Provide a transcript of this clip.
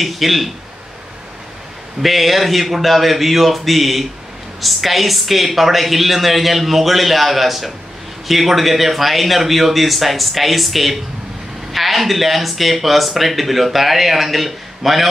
Hill where he could have a view of the skyscape. അവിടെ hill എന്ന് കഴിഞ്ഞാൽ മുകളിൽ ആകാശം. He could get a finer view of the skyscape and landscape spread below. താഴെയാണെങ്കിൽ.